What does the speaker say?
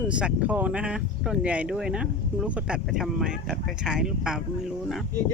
สักทองนะคะ ต้นใหญ่ด้วยนะไม่รู้เขาตัดไปทำไม ตัดไปขายหรือเปล่าก็ไม่รู้นะ